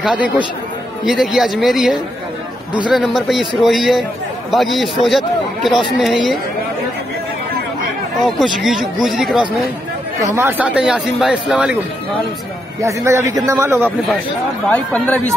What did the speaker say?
दिखा दें कुछ। ये देखिए अजमेरी है, दूसरे नंबर पे ये सिरोही है, बाकी ये सोजत क्रॉस में है ये, और कुछ गुजरी क्रॉस में है। तो हमारे साथ है यासीन भाई। अस्सलाम वालेकुम। यासीन भाई, अभी कितना माल होगा अपने पास? भाई 15-20।